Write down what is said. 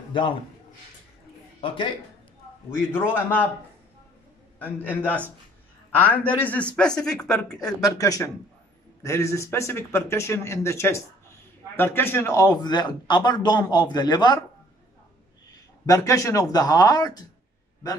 Down. Okay, we draw a map and there is a specific percussion. There is a specific percussion in the chest. Percussion of the upper dome of the liver, percussion of the heart.